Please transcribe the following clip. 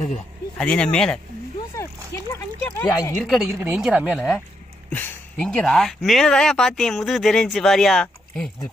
அது என்ன மேல? இருக்கடி இருக்கடி, எங்கடா மேல? எங்கடா மேலதாயா பார்த்தேன், முதுகு தெரிஞ்சு பாரியா. ஏய், இது.